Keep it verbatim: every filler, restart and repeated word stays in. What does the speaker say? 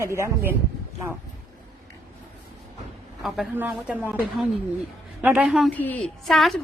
ดีแล้วน้องเบนเรา ออกไปข้างนอกก็จะมองเป็นห้องอย่างนี้ เราได้ห้องที่สามสิบ